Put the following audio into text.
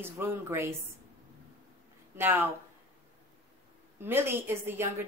Room, Grace. Now, Millie is the younger